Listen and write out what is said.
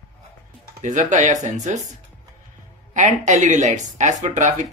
These are the IR sensors and LED lights. As per traffic